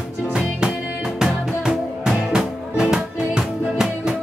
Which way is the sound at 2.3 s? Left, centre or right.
Centre.